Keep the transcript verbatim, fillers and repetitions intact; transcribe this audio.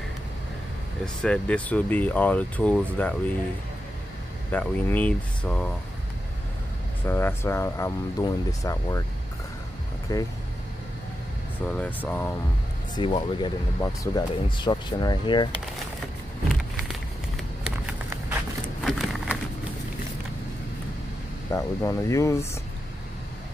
It said this will be all the tools that we that we need, so so that's why I'm doing this at work. Okay, so let's um see what we get in the box. We got the instruction right here that we're gonna use.